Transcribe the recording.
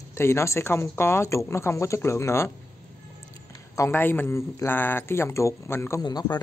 Thì nó sẽ không có chuột, nó không có chất lượng nữa. Còn đây mình là cái dòng chuột mình có nguồn gốc rõ.